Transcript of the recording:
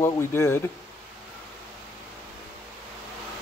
What we did.